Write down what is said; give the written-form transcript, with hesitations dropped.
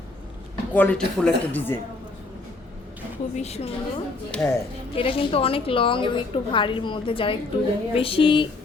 কোয়ালিটিফুল একটা ডিজাইন। খুবই সুন্দর। হ্যাঁ, এটা কিন্তু অনেক লং এবং একটু ভারীর মধ্যে, যারা একটু বেশি।